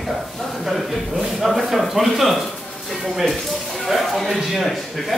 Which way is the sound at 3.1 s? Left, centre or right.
Centre.